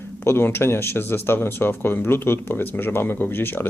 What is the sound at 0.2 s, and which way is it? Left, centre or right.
Speech, left.